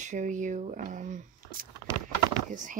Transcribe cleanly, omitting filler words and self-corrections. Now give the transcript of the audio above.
Show you his